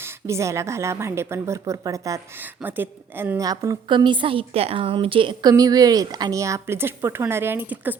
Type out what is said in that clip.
भिजायला घाला, भांडे पण भरपूर पडतात. मग ते आपण कमी साहित्य, म्हणजे कमी वेळेत आणि आपले झटपट होणारे आणि तितकंच.